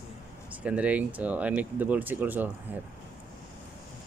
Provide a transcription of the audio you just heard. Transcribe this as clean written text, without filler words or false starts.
Second ring. So I make double check also here.